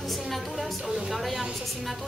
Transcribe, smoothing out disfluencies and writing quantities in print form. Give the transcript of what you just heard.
Asignaturas, o lo que ahora llamamos asignaturas,